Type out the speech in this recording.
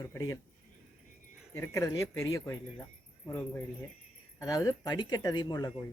படிகள் இருக்கிறதுலையே பெரிய கோயில் இதுதான் முருகன் கோயில்லையே. அதாவது படிக்கட்டு அதிகமாக உள்ள கோயில்.